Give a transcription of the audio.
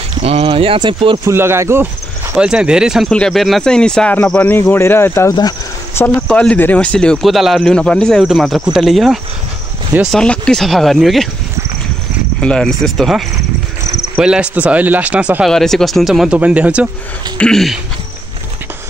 यहाँ चाहिँ पोहोर फुल लगाएको, अहिले चाहिँ धेरै छन् फुलका बेर्ना चाहिँ नि सार्न पर्ने, गोडेर यताउता सर्लक्क अलि धेरै मसिले कोदालाहरू ल्याउन पर्ने चाहिँ एउटा मात्र खुट्टाले यो सर्लक्कै सफा गर्ने हो कि। ल हेर्नुहोस् यस्तो हो, पहिला यस्तो छ, अहिले लास्टमा सफा गरेपछि कस्तो हुन्छ म त्यो पनि देखाउँछु।